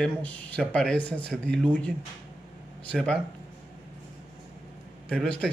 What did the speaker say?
Vemos, se aparecen, se diluyen, se van. Pero esta